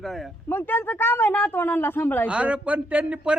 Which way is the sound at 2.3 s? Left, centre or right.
Centre.